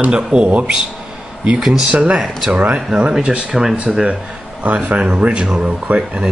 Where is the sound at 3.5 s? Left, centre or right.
Centre.